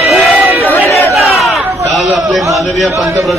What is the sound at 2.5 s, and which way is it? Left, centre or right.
Speech, centre.